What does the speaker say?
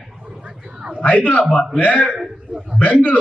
ஹைதராபாத்ல, பெங்களூர்.